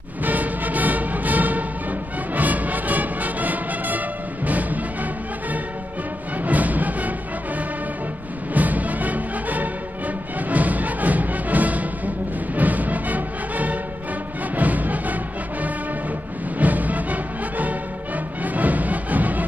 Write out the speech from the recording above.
(no speech)